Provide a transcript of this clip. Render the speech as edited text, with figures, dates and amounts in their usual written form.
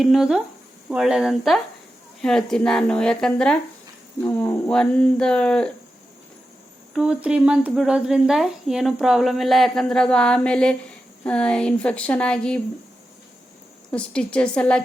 ತಿನ್ನೋದು ಒಳ್ಳೆಯದಂತ ಹೇಳ್ತೀನಿ ನಾನು. ಯಾಕಂದ್ರೆ ಒಂದು 2-3 ಮಂತ್ ಬಿಡೋದ್ರಿಂದ ಏನೂ ಪ್ರಾಬ್ಲಮ್ ಇಲ್ಲ. ಯಾಕಂದ್ರೆ ಅದು ಆಮೇಲೆ ಇನ್ಫೆಕ್ಷನ್ ಆಗಿ ಸ್ಟಿಚಸ್ ಎಲ್ಲ.